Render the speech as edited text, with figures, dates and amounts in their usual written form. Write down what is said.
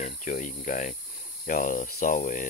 就应该要稍微。